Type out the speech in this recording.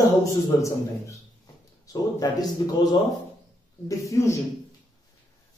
House as well sometimes. So that is because of diffusion.